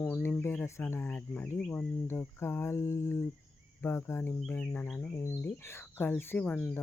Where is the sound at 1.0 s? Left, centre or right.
Left.